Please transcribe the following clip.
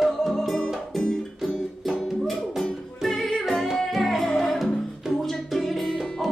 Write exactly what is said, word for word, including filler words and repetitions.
Baby 無邪気に。